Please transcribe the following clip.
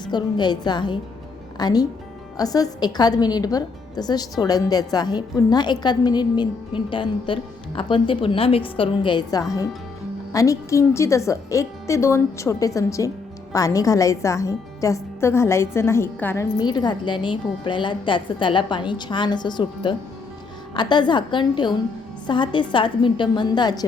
करून घ्यायचं आहे आणि असंच एखाद मिनिटभर तसंच सोडून द्यायचं आहे. पुन्हा एखाद मिनिटानंतर आपण ते पुन्हा मिक्स करून घ्यायचं आहे आणि किंचित असं 1 ते 2 छोटे चमचे पाणी घालायचं आहे. जास्त घालायचं नाही, कारण मीठ घातल्याने भोपळ्याला त्याचं त्याला पाणी छान असं सुटतं. आता झाकण ठेवून 6 ते 7 मिनटं मंद आचेवर.